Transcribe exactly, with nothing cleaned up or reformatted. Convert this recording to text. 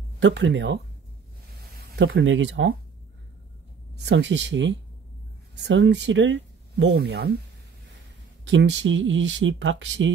덮을멱, 덮을멱이죠. 성씨시, 성씨를 모으면 김씨, 이씨, 박씨,